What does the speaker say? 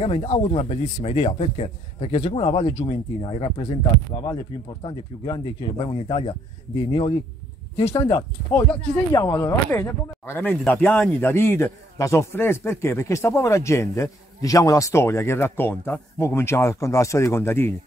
Ha avuto una bellissima idea, perché? Perché siccome la Valle Giumentina è rappresentata la valle più importante e più grande che abbiamo in Italia dei Neoli, ci sta andando. Oh, ci sentiamo allora, va bene? Come? Veramente da piagni, da ride, da soffrire, perché? Perché sta povera gente, diciamo la storia che racconta, ora cominciamo a raccontare la storia dei contadini.